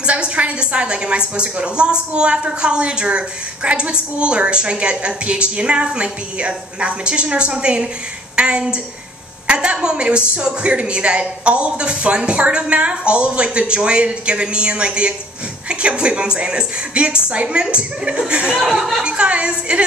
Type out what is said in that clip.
Because I was trying to decide, like, am I supposed to go to law school after college or graduate school, or should I get a PhD in math and, like, be a mathematician or something? And at that moment, it was so clear to me that all of the fun part of math, all of, like, the joy it had given me and, like, the, I can't believe I'm saying this, the excitement, you guys, it